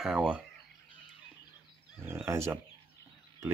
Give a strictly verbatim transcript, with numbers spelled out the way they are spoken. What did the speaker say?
Power, uh, as I